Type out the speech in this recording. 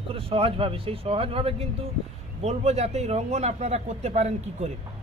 করে সহজভাবে, সেই সহজভাবে কিন্তু বলবো যাতে এই রঙ্গন আপনারা করতে পারেন কি করে।